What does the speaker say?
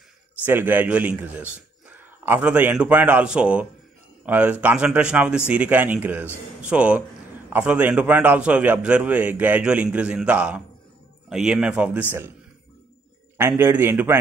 Cell gradually increases. After the end point also, concentration of the ceric ion increases. So after the end point also we observe a gradual increase in the EMF of the cell. And at the end point